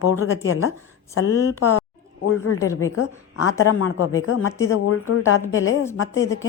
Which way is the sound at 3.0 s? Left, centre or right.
Left.